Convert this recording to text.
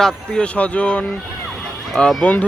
আত্মীয় স্বজন, বন্ধু।